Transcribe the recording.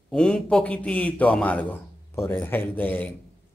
Un poquitito amargo por el gel de.